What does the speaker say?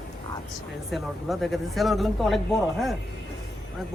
আচ্ছা। এই সেলোয়ারগুলো দেখা যাচ্ছে, সেলোয়ারগুলো কিন্তু অনেক বড়, হ্যাঁ, অনেক।